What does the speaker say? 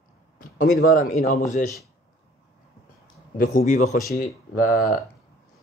امیدوارم این آموزش به خوبی و خوشی و.